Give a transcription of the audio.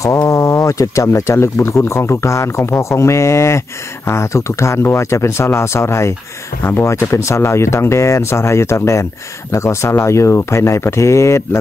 ຂໍຈົດຈຳ ແລະ ຈາລຶກບຸນຄຸນຂອງທຸກທ່ານ ຂອງພໍ່ຂອງແມ່ ທຸກໆທ່ານ ບໍ່ວ່າຈະເປັນຊາວລາວຊາວໄທ ບໍ່ວ່າຈະເປັນຊາວລາວຢູ່ຕ່າງແດນ ຊາວໄທຢູ່ຕ່າງແດນ ແລ້ວກໍຊາວລາວຢູ່ພາຍໃນປະເທດ ແລ້ວ